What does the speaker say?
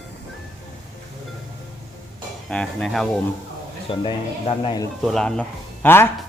นะครับผม ส่วนด้านในตัวร้านเนาะฮะ